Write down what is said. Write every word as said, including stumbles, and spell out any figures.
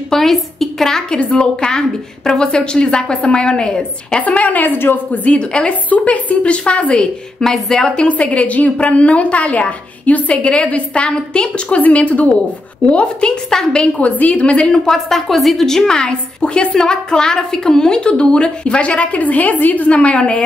Pães e crackers low carb para você utilizar com essa maionese. Essa maionese de ovo cozido, ela é super simples de fazer, mas ela tem um segredinho para não talhar. E o segredo está no tempo de cozimento do ovo. O ovo tem que estar bem cozido, mas ele não pode estar cozido demais, porque senão a clara fica muito dura e vai gerar aqueles resíduos na maionese.